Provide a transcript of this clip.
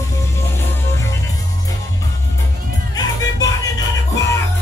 Everybody in the park.